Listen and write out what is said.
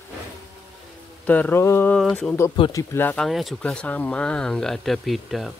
Terus untuk bodi belakangnya juga sama, nggak ada beda.